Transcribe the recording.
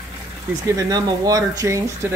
He's giving them a water change today.